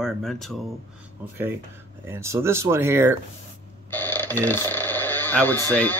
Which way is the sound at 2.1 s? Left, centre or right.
Centre.